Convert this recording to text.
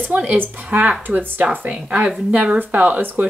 This one is packed with stuffing. I've never felt a squish.